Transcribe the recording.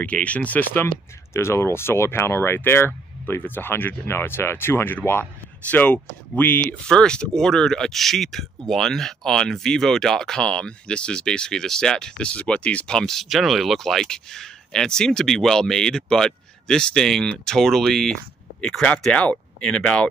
Irrigation system. There's a little solar panel right there. I believe it's 100, no, it's a 200 watt. So we first ordered a cheap one on Vevo.com. This is basically the set. This is what these pumps generally look like. And it seemed to be well made, but this thing totally, it crapped out in about